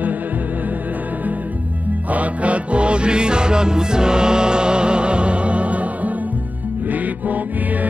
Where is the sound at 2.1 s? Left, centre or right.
Right.